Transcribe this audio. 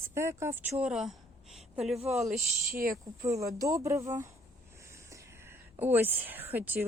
Спека. Вчора полівали ще, купила добрива. Ось хотіла.